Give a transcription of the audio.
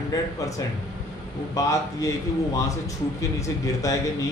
100%। वो बात ये है कि वो वहाँ से छूट के नीचे गिरता है कि नहीं।